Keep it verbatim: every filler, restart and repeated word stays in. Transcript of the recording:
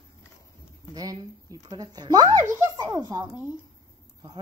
Then you put a third one. Mom, you can start without me.